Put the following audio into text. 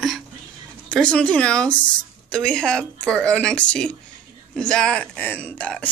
There's something else that we have for NXT. That and that.